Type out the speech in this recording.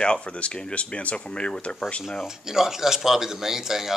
Out for this game, just being so familiar with their personnel. You know, that's probably the main thing.